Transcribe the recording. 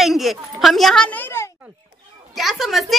रहेंगे, हम यहाँ नहीं रहेंगे। क्या समझते?